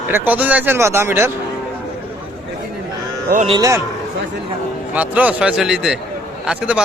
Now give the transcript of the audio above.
এটা কত চাইছেন বা দাম এটার? ও নিলেন মাত্র 46-তে। আজকে তো।